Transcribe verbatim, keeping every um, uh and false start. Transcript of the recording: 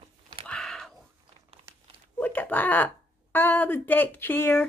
Wow. Look at that. Ah, the deck chair.